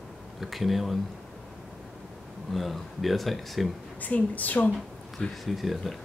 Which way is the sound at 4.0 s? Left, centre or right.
Left.